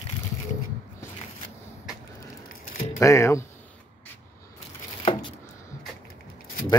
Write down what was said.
Bam.